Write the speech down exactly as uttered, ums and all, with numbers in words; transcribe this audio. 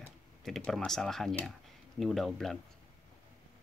Jadi permasalahannya ini udah oblak.